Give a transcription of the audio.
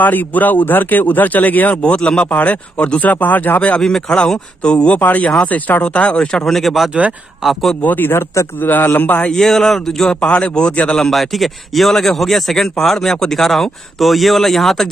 पहाड़ पूरा उधर के उधर चले गए हैं और बहुत लंबा पहाड़ है। और दूसरा पहाड़ जहाँ पे अभी मैं खड़ा हूँ तो वो पहाड़ यहाँ से स्टार्ट होता है और स्टार्ट होने के बाद जो है आपको बहुत इधर तक लंबा है। ये वाला जो है पहाड़ है बहुत ज्यादा लंबा है, ठीक है। ये वाला हो गया सेकंड पहाड़, मैं आपको दिखा रहा हूँ। तो ये वाला यहाँ तक।